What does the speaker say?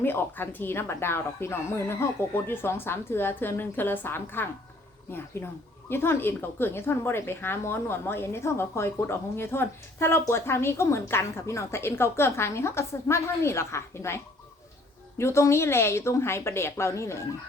ไม่ออกทันทีนะบัดดาวดอกพี่น้องมือนึงเฮาก็กดอยู่สองสามเทือเทือหนึ่งเทือละสามครั้ง เนี่ยพี่น้องยายท่อนเอ็นเก่าเกินยายท่อนบ่ได้ไปหาหมอนวดหมอเอ็นยายท่อนก็คอยกดออกของยายท่อน ถ้าเราปวดทางนี้ก็เหมือนกันค่ะพี่น้องถ้าเอ็นเก่าเกื้องทางนี้เขาก็มาทางนี้แหละค่ะ เห็นไหม อยู่ตรงนี้แหละอยู่ตรงไหประแดกเรานี่แหละเนี่ย